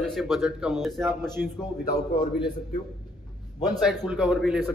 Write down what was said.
जैसे बजट कम हो, जैसे आप मशीन्स को विदाउट कवर भी ले सकते हो, one side full cover भी ले सकते।